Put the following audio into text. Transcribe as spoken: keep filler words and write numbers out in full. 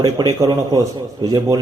पुढे करू नकोस. तुझे बोलणे.